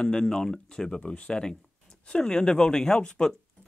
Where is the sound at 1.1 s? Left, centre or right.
Left.